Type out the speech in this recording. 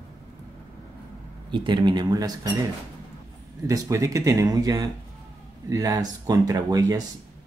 Y terminemos la escalera. Después de que tenemos ya las contrahuellas.